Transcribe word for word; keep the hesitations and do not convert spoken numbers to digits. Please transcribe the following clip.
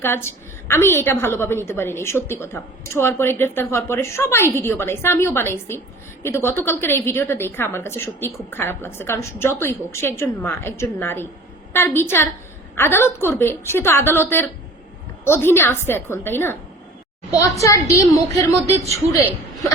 কাজ, আমি এটা ভালোভাবে নিতে পারিনি, সত্যি কথা। হওয়ার পরে, গ্রেফতার হওয়ার পরে সবাই ভিডিও বানাইছে, আমিও বানাইছি, কিন্তু গতকালকের এই ভিডিওটা দেখা আমার কাছে সত্যি খুব খারাপ লাগছে। কারণ যতই হোক সে একজন মা, একজন নারী, তার বিচার আদালত করবে, সে তো আদালতের অধীনে আসছে এখন, তাই না? পচা ডিম মুখের মধ্যে ছুঁড়ে।